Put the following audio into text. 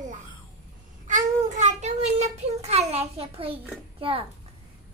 आं खाथियावनो पिंक कालारसो फैदों।